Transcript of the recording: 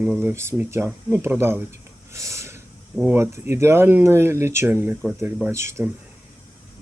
В сміття. Ну, продали, типу. От. Ідеальний лічильник, от як бачите.